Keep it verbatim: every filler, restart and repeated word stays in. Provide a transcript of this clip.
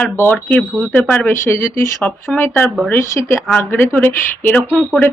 বরকে ভুলতে পারবে? সে যদি সবসময় তার বরের স্মৃতি আঁকড়ে ধরে এরকম করে।